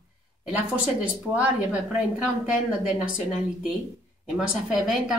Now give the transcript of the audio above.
Et la Fossée d'Espoir, il y a à peu près une trentaine de nationalités. Et moi, ça fait 20 ans.